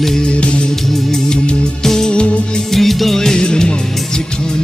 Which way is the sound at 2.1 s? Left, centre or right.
Left.